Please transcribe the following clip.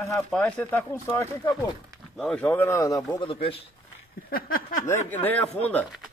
Rapaz, você tá com sorte, hein, caboclo? Não, joga na boca do peixe. Nem afunda.